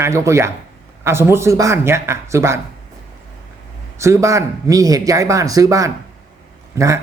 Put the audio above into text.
ยกตัวอย่าง สมมติซื้อบ้านเงี้ยอ่ะซื้อบ้าน มีเหตุย้ายบ้านซื้อบ้าน นะฮะ